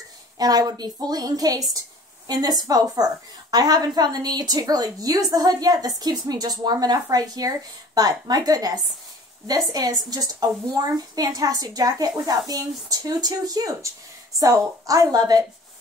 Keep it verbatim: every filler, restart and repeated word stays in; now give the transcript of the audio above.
and I would be fully encased in this faux fur. I haven't found the need to really use the hood yet. This keeps me just warm enough right here, but my goodness, this is just a warm, fantastic jacket without being too, too huge. So I love it.